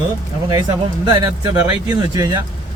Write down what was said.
അപ്പം ഗൈസ്, അപ്പം എന്താ അതിനകത്ത് വെറൈറ്റി എന്ന് വെച്ച് കഴിഞ്ഞാൽ